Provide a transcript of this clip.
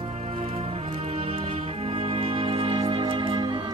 (no speech)